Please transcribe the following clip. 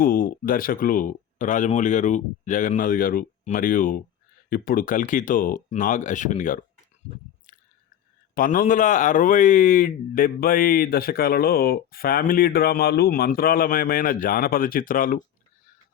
దర్శకులు రాజమౌళి గారు, జగన్నాథ్ గారు మరియు ఇప్పుడు కల్కితో నాగ్ అశ్విన్ గారు. 1960-70 దశకాలలో ఫ్యామిలీ డ్రామాలు, మంత్రాలమయమైన జానపద చిత్రాలు.